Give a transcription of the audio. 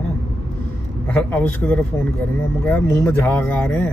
अब उसकी तरफ फोन करूंगा, मैं कहा मुंह में झाग आ रहे हैं।